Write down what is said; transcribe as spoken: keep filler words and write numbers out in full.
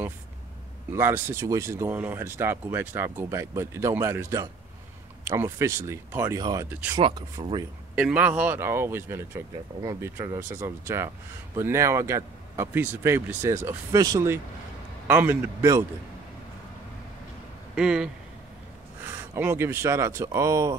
A lot of situations going on. Had to stop, go back, stop, go back. But it don't matter. It's done. I'm officially Party Hard, the trucker, for real. In my heart, I've always been a truck driver. I want to be a truck driver since I was a child. But now I got a piece of paper that says officially, I'm in the building. Mm. I want to give a shout out to all.